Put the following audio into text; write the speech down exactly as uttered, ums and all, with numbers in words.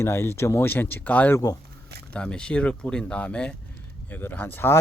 일 점 오 센티미터 깔고 그 다음에 씨를 뿌린 다음에 이거를 한 사.